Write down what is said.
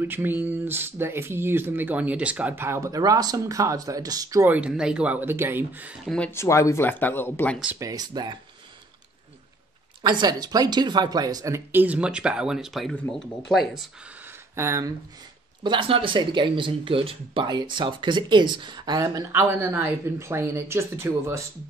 Which means that if you use them, they go on your discard pile. But there are some cards that are destroyed and they go out of the game, and that's why we've left that little blank space there. As I said, it's played 2 to 5 players, and it is much better when it's played with multiple players. But that's not to say the game isn't good by itself, because it is. And Alan and I have been playing it, just the two of us,